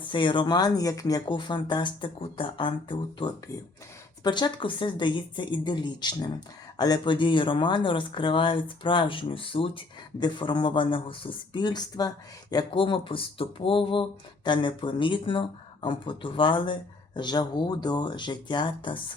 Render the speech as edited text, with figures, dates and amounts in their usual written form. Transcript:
Цей роман як м'яку фантастику та антиутопію. Спочатку все здається ідилічним, але події роману розкривають справжню суть деформованого суспільства, якому поступово та непомітно ампутували жагу до життя та